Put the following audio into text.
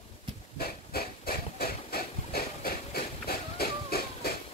(no speech)